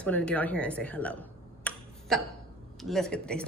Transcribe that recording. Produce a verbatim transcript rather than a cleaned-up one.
Just wanted to get on here and say hello. So let's get the day started.